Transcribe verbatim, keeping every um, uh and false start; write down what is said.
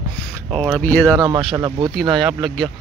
और अभी ये दाना माशाल्लाह बहुत ही नायाब लग गया।